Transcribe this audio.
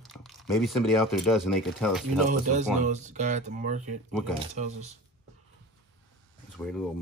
Maybe somebody out there does, and they could tell us. You know who does know is the guy at the market. What guy? Tells us. This weird little.